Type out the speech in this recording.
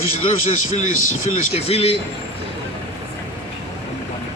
Συντρόφισσες, φίλες και φίλοι.